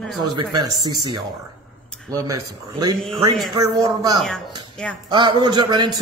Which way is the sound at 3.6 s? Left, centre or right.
Centre.